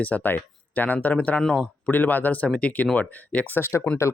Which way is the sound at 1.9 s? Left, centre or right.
Left.